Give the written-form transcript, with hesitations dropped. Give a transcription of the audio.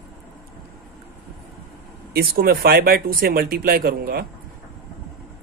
इसको मैं 5/2 से मल्टीप्लाई करूंगा।